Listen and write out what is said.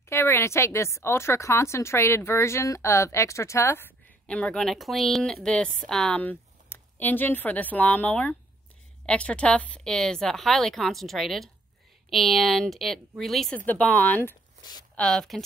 Okay, we're going to take this ultra concentrated version of XtraTuff and we're going to clean this engine for this lawnmower. XtraTuff is highly concentrated and it releases the bond of